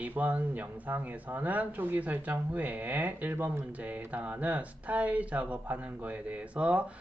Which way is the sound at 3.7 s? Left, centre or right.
Right.